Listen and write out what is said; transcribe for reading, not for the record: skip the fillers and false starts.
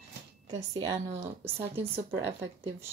Kasi ano, sa akin super effective.